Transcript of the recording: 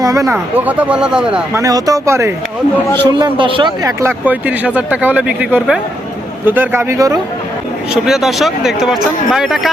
হবে না? ও কথা বলা যাবে না। মানে হতেও পারে। শুনলেন দর্শক, 1,35,000 টাকা হলে বিক্রি করবে দুধের গাভী গরু। সুপ্রিয় দর্শক দেখতে পাচ্ছেন ভাই, এটা।